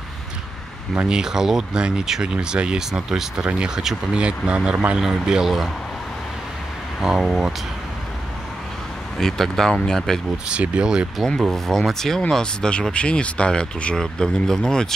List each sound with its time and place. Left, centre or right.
1.0 s speech: centre
7.0 s speech: centre
9.2 s speech: centre
10.5 s speech: right
11.5 s speech: centre